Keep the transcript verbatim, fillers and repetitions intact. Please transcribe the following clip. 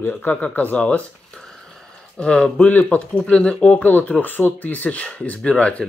Как оказалось, были подкуплены около трёхсот тысяч избирателей.